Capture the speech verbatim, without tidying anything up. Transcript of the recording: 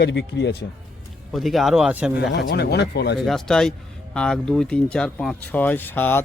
গাছ বিক্রি আছে। ওদিকে আরও আছে, আমি দেখাচ্ছি। হ্যাঁ, অনেক- অনেক ফল আছে। এই গাছটাই এক দুই তিন চার পাঁচ ছয় সাত।